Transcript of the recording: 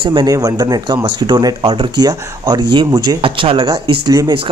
मैंने वंडरनेट का mosquito net order किया और ये मुझे अच्छा लगा, इसलिए मैं इसका